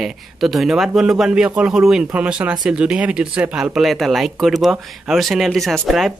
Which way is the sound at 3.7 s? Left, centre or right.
Centre.